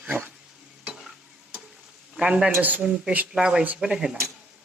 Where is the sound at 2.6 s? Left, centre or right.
Right.